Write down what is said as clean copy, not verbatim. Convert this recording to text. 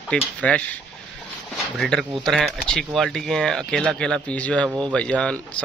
Fresh breeder कबूतर हैं, अच्छी क्वालिटी के हैं। अकेला अकेला पीस जो है वो भाईजान।